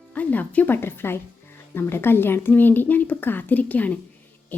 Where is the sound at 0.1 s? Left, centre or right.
Left.